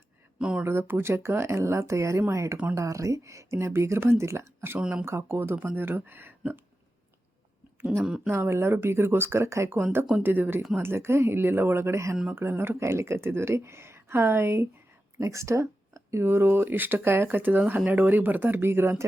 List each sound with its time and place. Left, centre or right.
0.3 s speech: centre
0.6 s speech: right
4.8 s speech: centre
5.0 s speech: right
8.0 s speech: centre
8.3 s speech: right